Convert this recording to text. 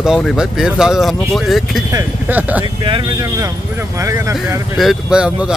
बताओ नहीं भाई, पेट से हम लोग को एक एक प्यार में जब हमको जब मारेगा ना प्यार में पेट भाई हम लोग।